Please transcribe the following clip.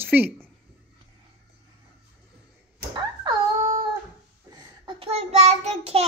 Feet. Oh, I put back the.